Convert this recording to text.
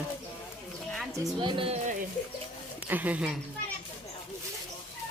งานสวยๆเลย